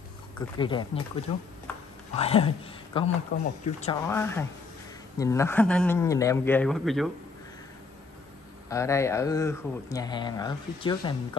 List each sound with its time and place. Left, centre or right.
0.4 s speech: centre
4.1 s a man's voice: centre
8.6 s speech: centre